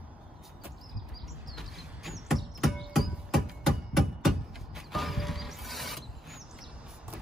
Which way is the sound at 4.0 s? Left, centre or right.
Centre.